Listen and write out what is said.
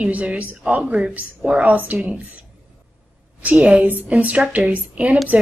Users, all groups, or all students. TAs, instructors, and observers.